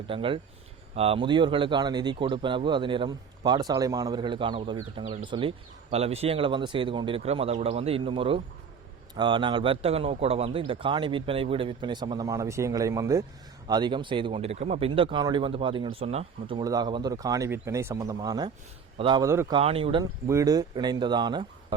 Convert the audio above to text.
திட்டங்கள், முதியோர்களுக்கான நிதி கொடுப்பனவு, அதே நேரம் பாடசாலை மாணவர்களுக்கான உதவி திட்டங்கள் என்று சொல்லி பல விஷயங்களை வந்து செய்து கொண்டிருக்கிறோம். அதை விட வந்து இன்னும் ஒரு நாங்கள் வர்த்தக நோக்கோட வந்து இந்த காணி விற்பனை, வீடு விற்பனை சம்பந்தமான விஷயங்களையும் வந்து அதிகம் செய்து கொண்டிருக்கிறோம். அப்போ இந்த காணொளி வந்து பார்த்தீங்கன்னு சொன்னால் முற்று முழுதாக வந்து ஒரு காணி விற்பனை சம்பந்தமான, அதாவது ஒரு காணியுடன் வீடு இணைந்ததான.